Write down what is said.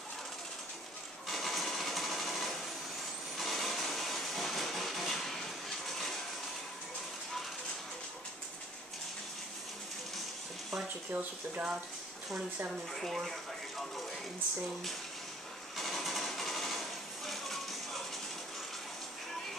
A bunch of kills with the dog. 27 and 4. Insane.